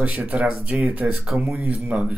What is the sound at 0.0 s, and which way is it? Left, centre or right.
Speech, right.